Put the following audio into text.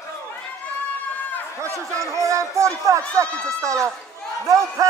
Pressure's on Horan, 45 seconds, Estela. No.